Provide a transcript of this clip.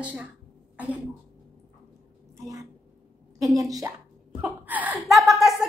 Siya. Ayan o. Ayan. Ganyan siya. Napaka